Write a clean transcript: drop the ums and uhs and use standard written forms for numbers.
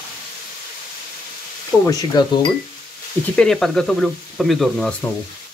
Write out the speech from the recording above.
Овощи готовы. И теперь я подготовлю помидорную основу.